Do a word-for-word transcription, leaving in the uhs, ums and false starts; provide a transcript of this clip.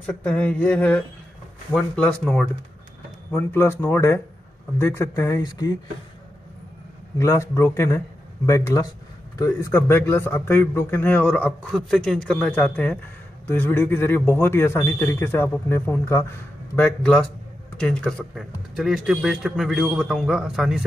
सकते हैं ये है one plus Nord, one plus Nord है। आप देख सकते हैं इसकी ग्लास ब्रोकन है, बैक ग्लास। तो इसका बैक ग्लास आपका भी ब्रोकन है और आप खुद से चेंज करना चाहते हैं तो इस वीडियो के ज़रिए बहुत ही आसानी तरीके से आप अपने फ़ोन का back glass change कर सकते हैं। तो चलिए step by step मैं वीडियो को बताऊंगा आसानी से।